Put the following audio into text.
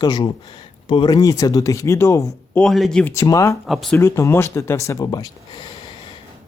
Кажу, поверніться до тих відео, в оглядів тьма, абсолютно можете те все побачити.